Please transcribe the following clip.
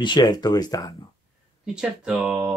Di certo quest'anno? Di certo.